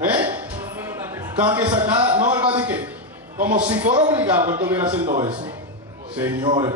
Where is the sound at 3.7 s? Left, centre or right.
Centre.